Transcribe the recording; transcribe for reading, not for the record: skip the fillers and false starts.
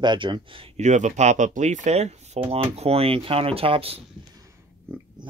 Bedroom. You do have a pop-up leaf there, full-on Corian countertops.